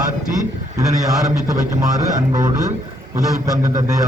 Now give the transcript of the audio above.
ஆற்றி இதனை ஆரம்பித்து வைக்குமாறு அன்போடு உதவி பங்கு தந்தை.